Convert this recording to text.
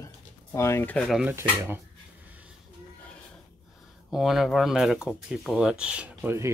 Line cut on the tail. One of our medical people, that's what he